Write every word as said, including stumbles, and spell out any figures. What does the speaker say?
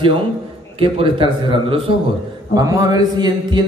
Que por estar cerrando los ojos. Vamos a ver si entiende.